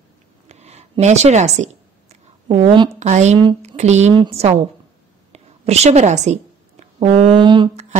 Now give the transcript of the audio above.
మేషరాశి ఓం ఐం క్లీం సౌ. వృషభ రాశి ఓం.